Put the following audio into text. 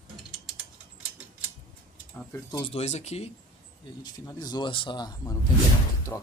Apertou os dois aqui e a gente finalizou essa manutenção de troca.